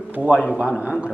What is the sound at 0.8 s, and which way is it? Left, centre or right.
Speech, right.